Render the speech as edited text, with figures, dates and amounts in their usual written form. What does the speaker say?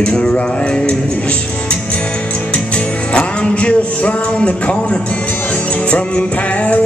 In her eyes. I'm just round the corner from Paris.